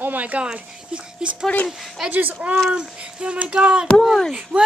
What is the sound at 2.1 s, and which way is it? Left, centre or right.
Speech, right.